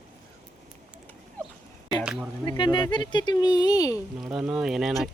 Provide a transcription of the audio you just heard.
2-3 ದಿನ. ಅದಕ್ಕೊಂದು ಹೆಸರು ಚಟ್ಮಿ. ನೋಡೋಣ ಏನೇನು.